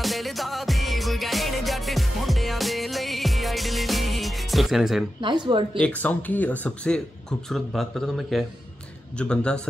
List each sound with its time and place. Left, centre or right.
0.0 s music: centre
5.2 s speech: centre
5.8 s speech: centre